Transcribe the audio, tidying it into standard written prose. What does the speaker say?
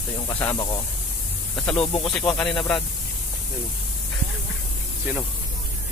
Ito yung kasama ko. Nasalubong ko si Kuang kanina, Brad. Sino? Sino?